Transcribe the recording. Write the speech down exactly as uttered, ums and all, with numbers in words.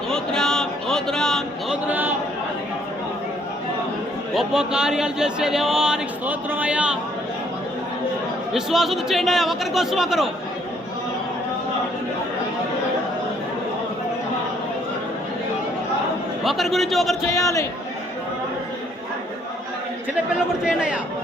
స్తోత్రం, స్తోత్రం, స్తోత్రం. గొప్ప కార్యాలు చేసే దేవానికి స్తోత్రం అయ్యా. విశ్వాసం చేయండి అయ్యా, ఒకరి కోసం ఒకరు. ఒకరి గురించి ఒకరు చేయాలి. చిన్నపిల్లలు కూడా చేయండి అయ్యా.